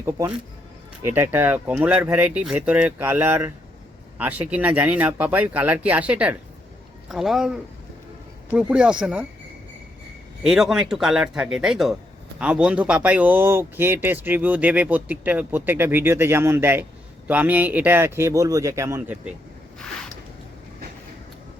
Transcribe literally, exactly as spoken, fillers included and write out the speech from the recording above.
Coupon. এটা একটা কমলার ভ্যারাইটি, ভেতরের কালার আসে কি না জানি না। পাপাই, কালার কি আসে এটার? কালার পুরোপুরি আসে না। এইরকম একটু কালার থাকে, তাই তো? আমার বন্ধু পাপাই, ও খেয়ে টেস্ট রিভিউ দেবে প্রত্যেকটা প্রত্যেকটা ভিডিওতে যেমন দেয়। তো আমি এটা খেয়ে বলবো যে কেমন খেতে।